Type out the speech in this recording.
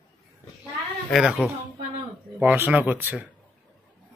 এই দেখো পড়াশোনা করছে।